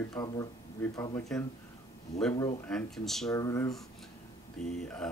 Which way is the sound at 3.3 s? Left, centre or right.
Centre.